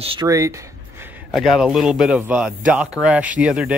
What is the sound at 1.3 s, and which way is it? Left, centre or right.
Speech, centre.